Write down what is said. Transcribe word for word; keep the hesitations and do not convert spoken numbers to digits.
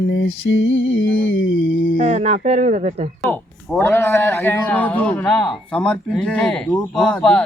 నా పేరు మీద పెట్టా. కోడలు గారి ఐదో రోజు సమర్పించే ధూప.